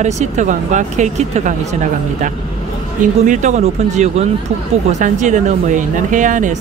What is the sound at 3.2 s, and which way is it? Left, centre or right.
Speech, right.